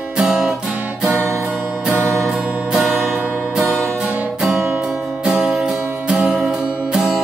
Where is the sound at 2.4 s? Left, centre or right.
Right.